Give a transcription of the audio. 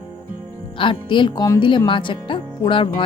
আর তেল কম দিলে মাছ একটা পোড়ার ভয়।